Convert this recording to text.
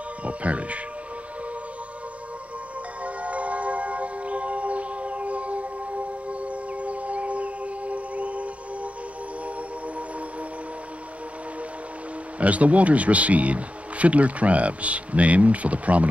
or perish. As the waters recede, fiddler crabs, named for the prominent